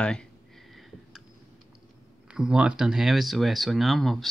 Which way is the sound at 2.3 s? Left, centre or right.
Centre.